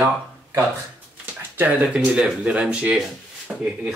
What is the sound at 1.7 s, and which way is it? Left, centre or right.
Speech, centre.